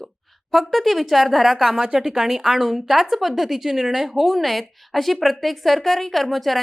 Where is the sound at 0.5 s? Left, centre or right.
Centre.